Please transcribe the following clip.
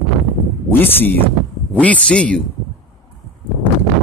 We see you. We see you.